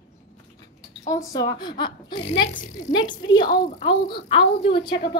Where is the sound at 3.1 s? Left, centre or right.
Centre.